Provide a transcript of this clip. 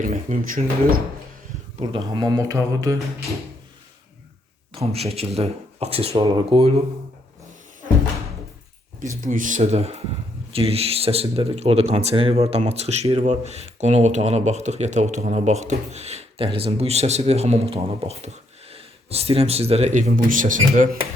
Vermək mümkündür. Burada hamam otağıdır. Tam şəkildə aksesuarlar qoyulub. Biz bu hissədə giriş hissəsindədir. Orada kondisioner var, dama çıxış yeri var. Qonaq otağına baxdıq, yataq otağına baxdıq. Dəhlizin bu hissəsidir, hamam otağına baxdıq. İstəyirəm sizlərə evin bu hissəsində.